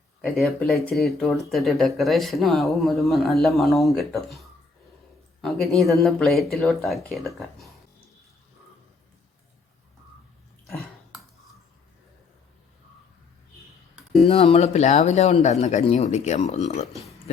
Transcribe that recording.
കരിവേപ്പില ഇച്ചിരി ഇട്ട് കൊടുത്തൊരു ഡെക്കറേഷനും ആവും, ഒരു നല്ല മണവും കിട്ടും. നമുക്കിനി ഇതൊന്ന് പ്ലേറ്റിലോട്ടാക്കിയെടുക്കാം. ഇന്ന് നമ്മൾ പ്ലാവില കൊണ്ടാണ് കഞ്ഞി കുടിക്കാൻ പോകുന്നത്.